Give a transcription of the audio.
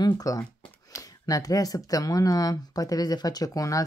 Muncă. În a treia săptămână poate aveți de face cu un alt